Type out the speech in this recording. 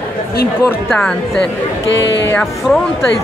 Importante che affronta il